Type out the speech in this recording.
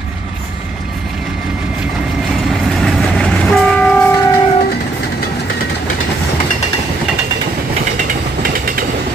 (no speech)